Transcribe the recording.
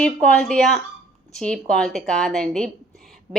Cheap క్వాలిటీయా? Cheap quality కాదండి.